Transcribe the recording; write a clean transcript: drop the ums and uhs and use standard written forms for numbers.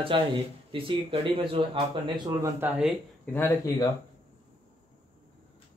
चाहे तो इसी की कड़ी में जो आपका नेक्स्ट रोल बनता है, ध्यान रखिएगा।